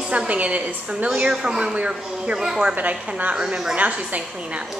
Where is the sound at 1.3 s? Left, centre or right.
Centre.